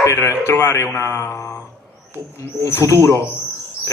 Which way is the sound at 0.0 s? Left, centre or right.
Left.